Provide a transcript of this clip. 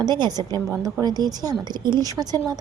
আমাদের গ্যাসের ফ্লেম বন্ধ করে দিয়েছি। আমাদের ইলিশ মাছের মাথা।